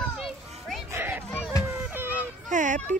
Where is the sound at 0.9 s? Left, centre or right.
Right.